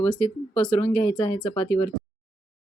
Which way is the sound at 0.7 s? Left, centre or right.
Left.